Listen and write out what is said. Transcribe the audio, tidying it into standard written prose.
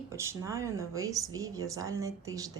Починаю новий свій в'язальний тиждень.